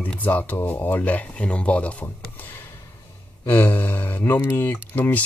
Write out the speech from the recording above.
Brandizzato Olle e non Vodafone. Non mi.